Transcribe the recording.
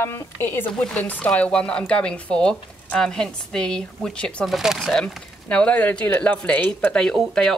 It is a woodland style one that I'm going for, hence the wood chips on the bottom. Now, although they do look lovely, but they are